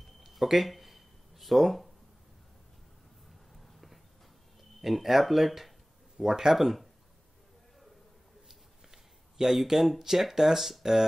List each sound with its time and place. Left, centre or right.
0.2 s a sound: centre
4.8 s speech: centre
6.2 s speech: centre
6.5 s speech: centre
8.5 s a sound: centre
10.3 s speech: centre